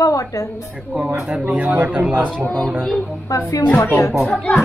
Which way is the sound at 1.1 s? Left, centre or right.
Centre.